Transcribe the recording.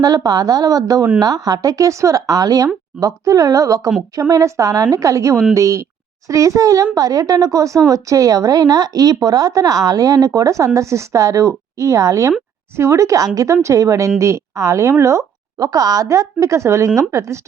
కొండల పాదాల వద్ద ఉన్న హటకేశ్వర ఆలయం భక్తులలో ఒక ముఖ్యమైన స్థానాన్ని కలిగి ఉంది. శ్రీశైలం పర్యటన కోసం వచ్చే ఎవరైనా ఈ పురాతన ఆలయాన్ని కూడా సందర్శిస్తారు. ఈ ఆలయం శివుడికి అంకితం చేయబడింది. ఆలయంలో ఒక ఆధ్యాత్మిక శివలింగం ప్రతిష్ఠ.